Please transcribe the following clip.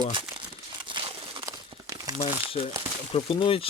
Менше пропонують.